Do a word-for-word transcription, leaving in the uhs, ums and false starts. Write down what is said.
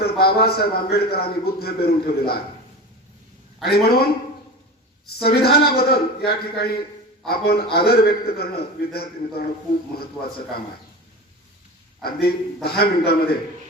बाबासाहेब आंबेडकरांनी बुद्ध पेरून ठेवलेला आहे. आणि म्हणून संविधानाबद्दल या ठिकाणी आपण आदर व्यक्त करणं, विद्यार्थी मित्रांनो, खूप महत्वाचं काम आहे. अगदी दहा मिनिटांमध्ये.